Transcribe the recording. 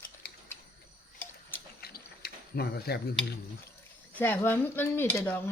น้อยก็แซ่บอยู่พี่น้อง แซ่บเพราะว่ามันมีแต่ดอก